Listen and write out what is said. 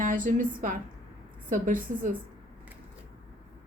Enerjimiz var. Sabırsızız.